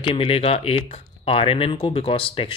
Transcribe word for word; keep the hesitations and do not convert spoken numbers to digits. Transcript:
के मिलेगा एक R N N को, because text.